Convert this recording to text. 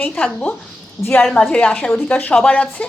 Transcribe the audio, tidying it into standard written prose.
থাকবো। জিয়ার মাঝে আসার অধিকার সবার আছে।